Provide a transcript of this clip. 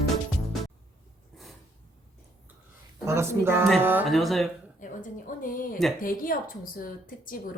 반갑습니다. 네, 안녕하세요. 네, 원장님 오늘 네. 대기업 총수 특집으로.